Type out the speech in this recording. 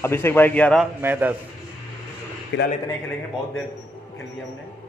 अभिषेक भाई 11, मैं 10। फिलहाल इतने ही खेलेंगे, बहुत देर खेल लिया हमने।